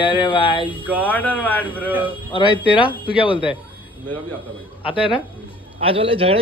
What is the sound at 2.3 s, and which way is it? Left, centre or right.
Speech, centre.